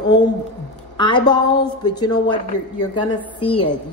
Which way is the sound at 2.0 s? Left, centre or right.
Centre.